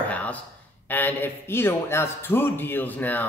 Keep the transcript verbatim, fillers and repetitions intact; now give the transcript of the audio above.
House. And if either, now it's two deals now.